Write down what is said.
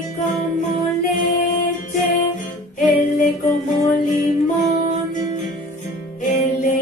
Como leche, L como limón, L.